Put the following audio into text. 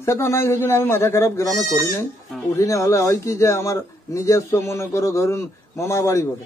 সেটা নাই, সেই জন্য আমি মাথা খারাপ গ্রামে করি নাই, উঠি না। হলে হয় কি যে আমার নিজস্ব মনে করো ধরুন মামা বাড়ি বটে।